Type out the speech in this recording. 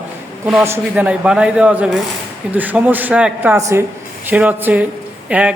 কোনো অসুবিধা নাই, বানাই দেওয়া যাবে। কিন্তু সমস্যা একটা আছে, সেটা হচ্ছে এক।